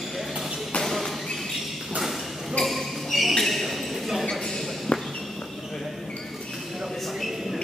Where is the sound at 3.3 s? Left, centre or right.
Centre.